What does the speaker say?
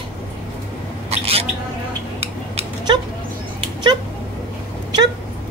Chop, chop, chop.